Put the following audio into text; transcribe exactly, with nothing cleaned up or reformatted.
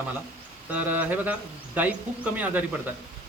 मला. तर अ, हे बघा, गाई खूप कमी आजारी पडतात.